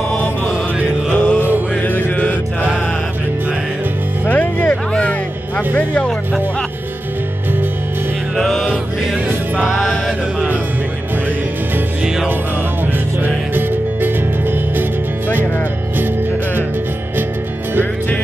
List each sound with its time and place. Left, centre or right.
1.1 s music: left
1.8 s music: left
4.3 s music: left
8.4 s music: centre
9.8 s music: centre
13.2 s music: right